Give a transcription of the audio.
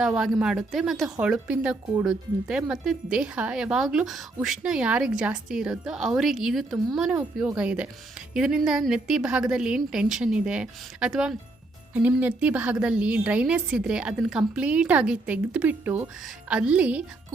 ವಾಗಿ ಮಾಡುತ್ತೆ ಮತ್ತು ಹೊಳಪಿಂದ ಕೂಡುತ್ತೆ. ಮತ್ತು ದೇಹ ಯಾವಾಗಲೂ ಉಷ್ಣ ಯಾರಿಗೆ ಜಾಸ್ತಿ ಇರುತ್ತೋ ಅವ್ರಿಗೆ ಇದು ತುಂಬಾ ಉಪಯೋಗ ಇದೆ. ಇದರಿಂದ ನೆತ್ತಿ ಭಾಗದಲ್ಲಿ ಏನು ಟೆನ್ಷನ್ ಇದೆ ಅಥವಾ ನಿಮ್ಮ ನೆತ್ತಿ ಭಾಗದಲ್ಲಿ ಡ್ರೈನೆಸ್ ಇದ್ದರೆ ಅದನ್ನು ಕಂಪ್ಲೀಟಾಗಿ ತೆಗೆದುಬಿಟ್ಟು ಅಲ್ಲಿ.